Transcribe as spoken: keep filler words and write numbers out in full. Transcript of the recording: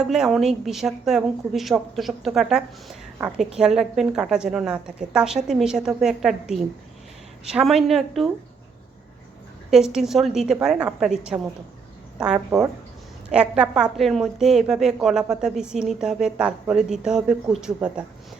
কাঁটাগুলো অনেক বিষাক্ত এবং খুবই শক্ত শক্ত কাঁটা, আপনি খেয়াল রাখবেন কাঁটা যেন না থাকে। তার সাথে মেশাতে হবে একটা ডিম, সামান্য একটু টেস্টিং সল্ট দিতে পারেন আপনার ইচ্ছা মতো। তারপর একটা পাত্রের মধ্যে এভাবে কলা পাতা বিছিয়ে নিতে হবে, তারপরে দিতে হবে কচু পাতা।